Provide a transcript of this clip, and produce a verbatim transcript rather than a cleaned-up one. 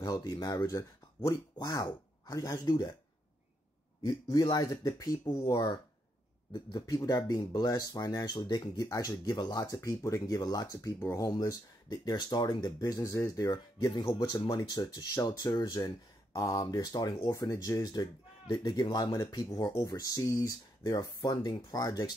Healthy marriage. And what do you, wow, how do you, how do you do that? You realize that the people who are, the, the people that are being blessed financially, they can give, actually give a lot to people. They can give a lot to people who are homeless. They, they're starting the businesses. They're giving a whole bunch of money to, to shelters, and um, they're starting orphanages. They're, they're giving a lot of money to people who are overseas. They are funding projects.